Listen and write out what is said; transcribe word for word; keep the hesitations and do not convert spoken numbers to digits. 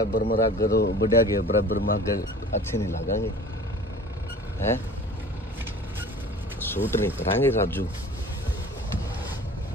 बराबर में आगे तो बढ़िया गया, बराबर में आगे अच्छे नहीं लगेंगे हैं, सूट नहीं कराएंगे राजू।